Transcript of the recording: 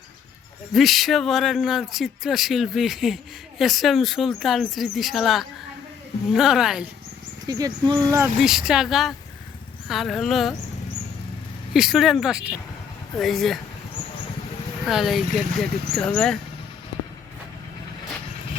বিশ্ববরেণ্য চিত্রশিল্পী SM সুলতান স্মৃতিশালা, Narail. Ticket মূল্য 20 টাকা, আর হলো স্টুডেন্ট 10 টাকা। এই যে, আর এই গেট দিয়ে ঢুকতে হবে।